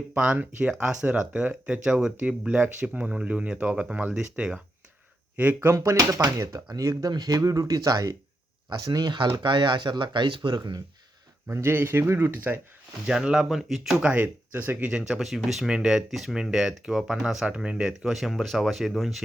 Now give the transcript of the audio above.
पान हे असं राहतं, त्याच्यावरती ब्लॅक शिप म्हणून लिहून येतं. बघा, तुम्हाला दिसतंय का? हे कंपनीचं पान येतं आणि एकदम हेवी ड्युटीचं आहे. असं नाही हलका आहे अशातला काहीच फरक नाही, म्हणजे हेवी ड्युटीचं आहे. ज्यांना पण इच्छुक आहेत, जसं की ज्यांच्यापाशी 20 मेंढ्या आहेत, 30 मेंढ्या आहेत किंवा 50-60 मेंढ्या आहेत किंवा 100, 125, 200.